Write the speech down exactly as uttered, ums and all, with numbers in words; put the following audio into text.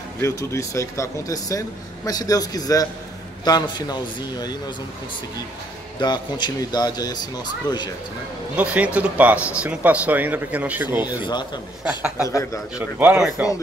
Veio tudo isso aí que está acontecendo, mas se Deus quiser, tá no finalzinho aí, nós vamos conseguir dar continuidade a esse nosso projeto, né? No fim tudo passa. Se não passou ainda, porque não chegou Sim, ao fim. Exatamente. É verdade. é verdade. Show de bola, Marcão?